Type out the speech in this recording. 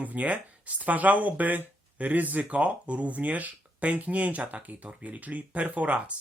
Nie stwarzałoby ryzyko również pęknięcia takiej torbieli, czyli perforacji.